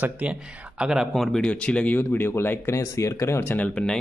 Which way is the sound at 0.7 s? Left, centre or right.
Centre.